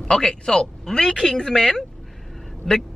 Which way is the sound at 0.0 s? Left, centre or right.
Centre.